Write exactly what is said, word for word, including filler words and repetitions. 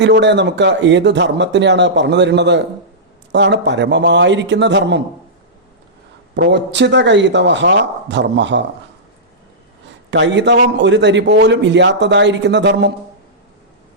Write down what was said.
ിലൂടെ നമുക്ക് ഏത് ധർമ്മത്തിനെയാണ് പറഞ്ഞു തരുന്നത്? അതാണ് പരമമായിരിക്കുന്ന ധർമ്മം. പ്രോച്ഛിത കൈതവ ധർമ്മ, കൈതവം ഒരു തരി പോലും ഇല്ലാത്തതായിരിക്കുന്ന ധർമ്മം.